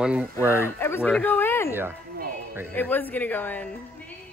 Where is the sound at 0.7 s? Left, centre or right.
Centre.